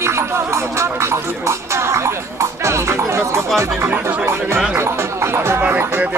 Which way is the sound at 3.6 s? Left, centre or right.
Right.